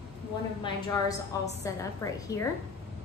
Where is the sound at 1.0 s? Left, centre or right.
Centre.